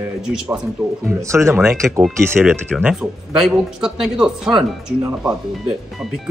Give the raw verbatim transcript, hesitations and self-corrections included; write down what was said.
じゅういちパーセントオフぐらい。それでもね、結構大きいセールやったけどね。そう。だいぶ大きかったんやけど、さらにじゅうななパーセントということで、まあ、ビッグ。